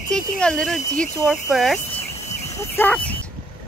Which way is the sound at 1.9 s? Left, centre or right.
Centre.